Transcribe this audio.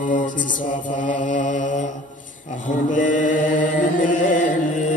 ሲስፋፋ አሁን በምን?